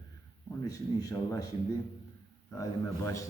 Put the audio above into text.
Onun için inşallah şimdi talime başlayalım.